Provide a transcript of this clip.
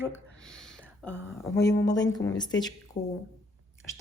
В моєму маленькому містечку.